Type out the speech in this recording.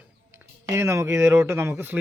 ഇനി നമുക്ക് ഇതിലോട്ട് നമുക്ക്